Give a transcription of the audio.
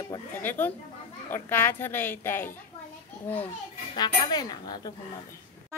পড়ছে। দেখুন ওর কাজ হলো এইটাই, ঘুম। তাকাবে না, হয়তো ঘুমাবে।